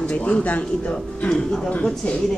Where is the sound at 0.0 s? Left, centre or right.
Left.